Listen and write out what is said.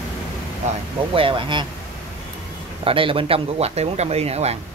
Rồi, 4 que các bạn ha. Rồi đây là bên trong của quạt T400i nè các bạn.